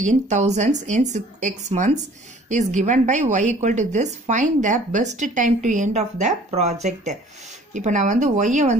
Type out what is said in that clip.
In thousands in 6 x months is given by y equal to this. Find the best time to end of the project. இப்போ நான் வந்து y வந்து